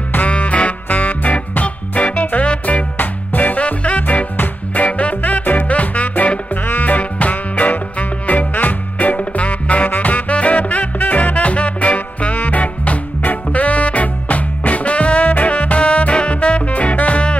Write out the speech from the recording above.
(no speech)